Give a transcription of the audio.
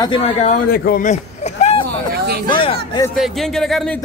Lástima que acabamos de comer. Vaya, ¿quién quiere carnita?